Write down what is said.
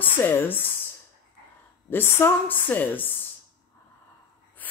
The song says,